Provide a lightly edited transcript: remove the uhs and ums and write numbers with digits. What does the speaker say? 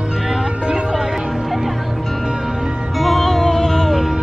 Yeah. Wow.